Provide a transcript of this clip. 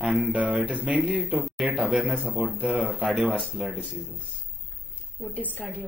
And it is mainly to create awareness about the cardiovascular diseases. What is cardiovascular?